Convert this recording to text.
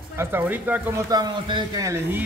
Hasta ahorita, ¿cómo estaban ustedes que han elegido?